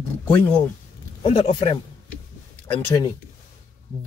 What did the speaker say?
Going home on that off ramp, I'm turning.